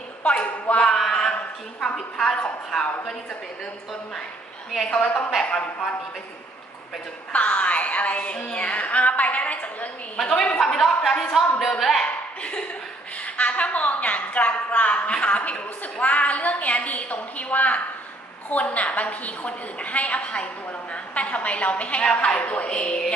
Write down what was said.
ปล่อยวาง ทิ้งความผิดพลาดของเขาเพื่อที่จะไปเริ่มต้นใหม่ไม่งั้นเขาก็ต้องแบกความผิดพลาดนี้ไปถึงไปจน ตายอะไรอย่างเงี้ยไปได้จากเรื่องนี้ มันก็ไม่มีความผิดชอบรับผิดชอบเหมือนเดิมแล้วแหละ ถ้ามองอย่างกลางๆนะคะผิงรู้สึกว่าเรื่องเนี้ยดีตรงที่ว่า คนน่ะบางทีคนอื่นน่ะให้อภัยตัวเรานะ แต่ทำไมเราไม่ให้อภัยตัวเอง